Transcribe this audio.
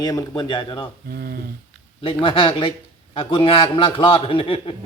มันก็เหมือนใหญ่ตัวเนาะ เล็กมากเล็กอากุลงากำลังคลอดนี่